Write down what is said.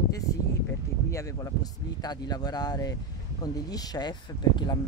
Sì, perché qui avevo la possibilità di lavorare con degli chef, perché la